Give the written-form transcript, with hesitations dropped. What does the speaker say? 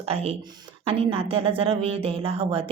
आहे आणि नात्याला जरा वेळ द्यायला हवा.